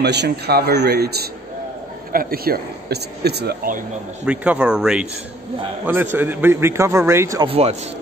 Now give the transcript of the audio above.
Machine cover rate. Here, it's the all-in-one machine. Recover rate. Yeah. Well, that's recover rate of what?